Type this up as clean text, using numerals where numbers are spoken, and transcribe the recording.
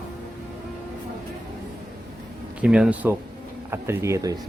김현숙 아틀리에도 있습니다.